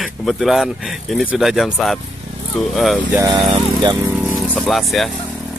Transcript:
Kebetulan ini sudah jam 1, jam 11 ya.